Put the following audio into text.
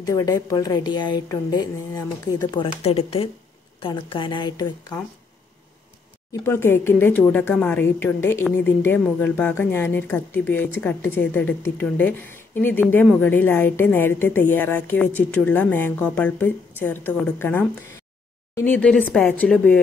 ഇതിവിടെ ഇപ്പോൾ റെഡിയായിട്ടുണ്ട്. നമുക്ക് ഇത് പുറത്തെടുത്ത് തണുക്കാനായിട്ട് വെക്കാം. ഇപ്പോൾ കേക്കിന്റെ ചൂടൊക്കെ മാറിയിട്ടുണ്ട്. ഇനി ഇതിന്റെ മുകൾ ഭാഗം ഞാനൊരു കത്തി ഉപയോഗിച്ച് കട്ട് ചെയ്തെടുത്തിട്ടുണ്ട്. ഇനി ഇതിന്റെ മുകളിലായിട്ട് നേരത്തെ തയ്യാറാക്കി വെച്ചിട്ടുള്ള മാംഗോ പൾപ്പ് ചേർത്ത് കൊടുക്കണം. ഇനി ഇതൊരു സ്പാച്ചുല ഉപയോഗിച്ച്